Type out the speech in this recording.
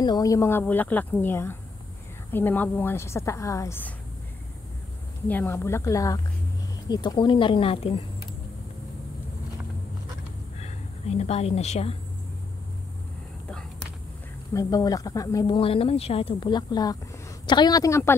Oh, yung mga bulaklak niya. Ay, may mga bunga na siya sa taas. Yan, mga bulaklak. Ito, kunin na rin natin. Ay, nabali na siya. Ito. May bulaklak na, may bunga na naman siya. Ito, bulaklak. Tsaka yung ating ampalaya.